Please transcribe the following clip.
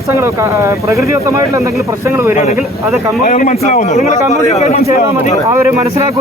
പ്രകൃതിദത്തമായിട്ടുള്ള എന്തെങ്കിലും പ്രശ്നങ്ങൾ വരികയാണെങ്കിൽ അത് മനസ്സിലാവുന്നു. നിങ്ങൾ കമ്മ്യൂണിക്കേറ്റ് ചെയ്താൽ മതി, അവർ മനസ്സിലാക്കും.